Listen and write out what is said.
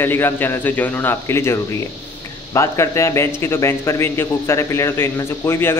Telegram channel से join होना आपके लिए ज़रूरी है। बात करते हैं बेंच की, तो बेंच पर भी इनके खूब सारे प्लेयर हैं, तो इनमें से कोई भी अगर